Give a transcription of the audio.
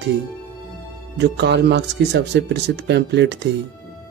थी, जो Karl Marx की सबसे प्रसिद्ध पैम्पलेट थी।